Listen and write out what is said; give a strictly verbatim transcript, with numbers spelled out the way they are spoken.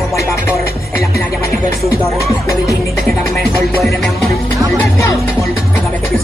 Como al vapor, en la playa bañado en sudor. Los bikinis te quedan mejor, tú eres mi amor, amor, amor. Cada vez que pienso.